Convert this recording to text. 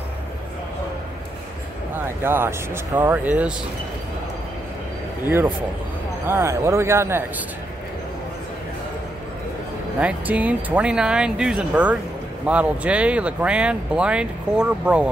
My gosh, this car is beautiful. All right, what do we got next? 1929 Duesenberg, Model J, LeGrand, blind quarter brougham.